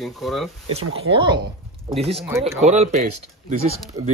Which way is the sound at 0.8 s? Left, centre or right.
Right.